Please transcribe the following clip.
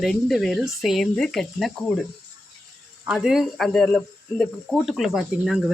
ரெண்டு பேரும் சேர்ந்து கட்டின கூடு அது. இந்த கூட்டுக்குள்ளே பார்த்தீங்கன்னா அங்கே.